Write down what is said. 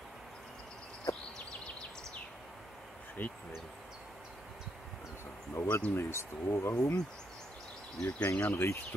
Schrägwelt. Also Norden ist da oben. Wir gehen Richtung.